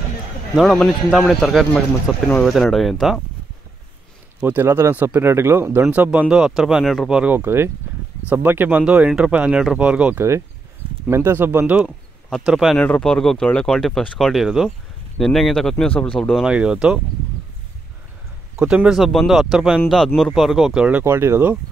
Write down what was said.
ನೋಡೋಣ ಬನ್ನಿ ಚಿಂತಾಮಣಿ ತರಕಾರಿ ಮತ್ತು ಸೊಪ್ಪಿನ ಇವತ್ತಿನ ರೇಟ್ ಅಂತ. ಇವತ್ತು ಎಲ್ಲ ಥರ ಸೊಪ್ಪಿನ ರೇಟ್ಗಳು. ದಂಡು ಸೊಪ್ಪು ಬಂದು 10 ರೂಪಾಯಿ 12 ರೂಪಾಯಿವರೆಗೂ ಹೋಗ್ತದೆ. ಸಬ್ಬಕ್ಕಿ ಬಂದು 8 ರೂಪಾಯಿ 12 ರೂಪಾಯಿವರೆಗೂ ಹೋಗ್ತದೆ. ಮೆಂತ್ಯ ಸೊಪ್ಪು ಬಂದು 10 ರೂಪಾಯಿ 12 ರೂಪಾಯಿವರೆಗೂ ಹೋಗ್ತದೆ. ಒಳ್ಳೆ quality, first quality ಇರೋದು. ನಿನ್ನೆಗಿಂತ ಕೊತ್ತಂಬರಿ ಸೊಪ್ಪು ಸ್ವಲ್ಪ ಡೌನ್ ಆಗಿದೆ ಇವತ್ತು. ಕೊತ್ತಂಬರಿ ಸೊಪ್ಪು ಬಂದು 10 ರೂಪಾಯಿಂದ 13 ರೂಪಾಯಿವರೆಗೂ ಹೋಗ್ತದೆ. ಒಳ್ಳೆ ಕ್ವಾಲಿಟಿ ಇರೋದು.